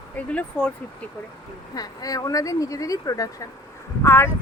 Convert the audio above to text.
এগুলো 450 করে। হ্যাঁ, ওনাদের নিজেদেরই প্রোডাকশান। আর।